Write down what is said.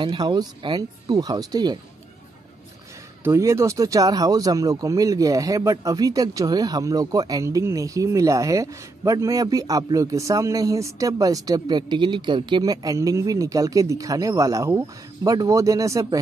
house and 2 house, ठीक है। तो ये दोस्तों 4 हाउस हम लोग को मिल गया है, बट अभी तक जो है हम लोग को एंडिंग नहीं मिला है। बट मैं अभी आप लोग के सामने ही step by step practically करके मैं एंडिंग भी निकाल के दिखाने वाला हूँ। बट वो देने से पहले।